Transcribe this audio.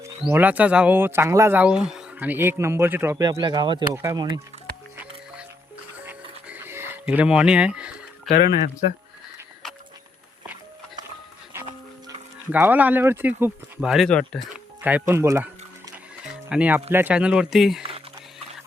मोलाचा जावो, चांगला जावो आणि एक नंबरची ट्रॉफी आपल्या गावात येऊ. काय मॉनी? इकडे मॉनी आहे, करण आहे आमचा. गावाला आल्यावरती खूप भारीच वाटतं, काय पण बोला. आणि आपल्या चॅनलवरती.